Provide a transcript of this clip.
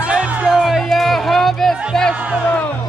Enjoy your Harvest Festival!